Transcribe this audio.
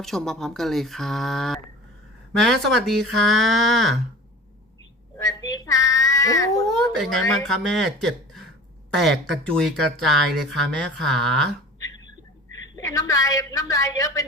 ชมมาพร้อมกันเลยค่ะ แม่สวัสดีค่ะ สวัสดีค่ะ โอ้ยเป็นไงบ้างคะแม่เจ็ดแตกกระจุยกระจายเลยค่ะแม่ขา แม่น้ำลายเยอะไป